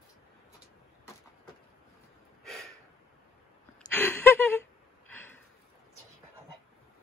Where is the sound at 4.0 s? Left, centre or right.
Centre.